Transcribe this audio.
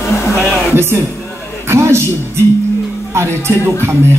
Monsieur, quand je dis arrêtez de caméra.